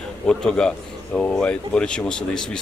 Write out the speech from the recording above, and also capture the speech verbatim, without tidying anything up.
Od toga ovaj, borit ćemo se da i svi.